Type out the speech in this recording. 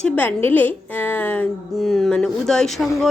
ব্যান্ডেলে মানে উদয় সংঘ।